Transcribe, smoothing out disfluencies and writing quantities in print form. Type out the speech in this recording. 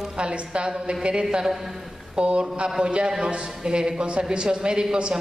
Al Estado de Querétaro por apoyarnos con servicios médicos y